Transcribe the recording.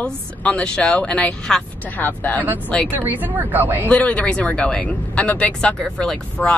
On the show, and I have to have them. Yeah, that's like the reason we're going. Literally the reason we're going. I'm a big sucker for like